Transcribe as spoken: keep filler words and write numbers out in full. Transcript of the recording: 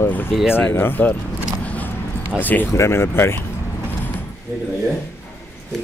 Sí, Porque lleva el ¿no? Doctor. Así, dame el pare. ¿Quieres que te ayude?